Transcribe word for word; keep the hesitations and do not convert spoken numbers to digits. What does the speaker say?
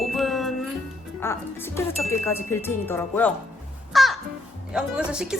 오븐, 아, 식기세척기까지 빌트인이더라고요. 아! 영국에서 식기